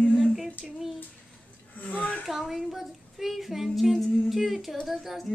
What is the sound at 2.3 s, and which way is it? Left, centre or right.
Child singing, centre.